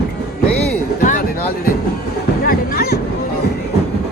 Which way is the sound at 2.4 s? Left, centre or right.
Left.